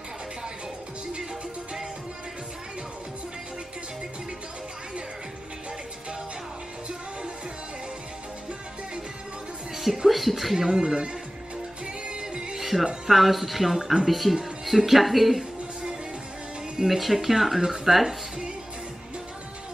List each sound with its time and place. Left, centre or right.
10.0 s speech: centre
10.7 s speech: right
11.8 s music: right
12.5 s music: centre
13.1 s speech: centre
16.7 s speech: centre